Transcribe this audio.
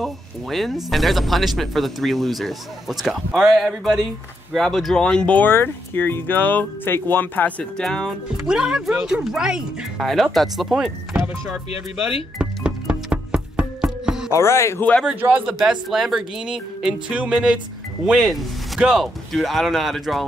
Wins. And there's a punishment for the 3 losers. Let's go. All right, everybody, grab a drawing board. Here you go. Take one, pass it down. We don't have room to write. I know, that's the point. Grab a Sharpie, everybody. All right, whoever draws the best Lamborghini in 2 minutes wins. Go. Dude, I don't know how to draw a